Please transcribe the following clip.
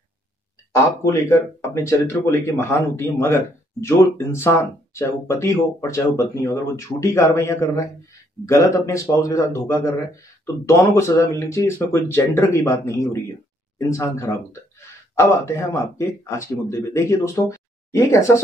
आपको लेकर, अपने चरित्र को लेकर महान होती है, मगर जो इंसान, चाहे वो पति हो और चाहे वो पत्नी हो, अगर वो झूठी कार्रवाइयां कर रहे हैं, गलत अपने स्पाउस के साथ धोखा कर रहे हैं, तो दोनों को सजा मिलनी चाहिए। इसमें कोई जेंडर की बात नहीं हो रही है, इंसान खराब होता है। अब आते हैं हम आपके आज के मुद्दे पे। देखिए दोस्तों, ये एक ऐसा